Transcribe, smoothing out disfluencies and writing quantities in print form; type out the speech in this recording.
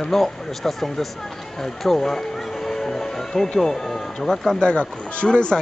の吉田勉です。今日はこの東京女学館大学修例祭。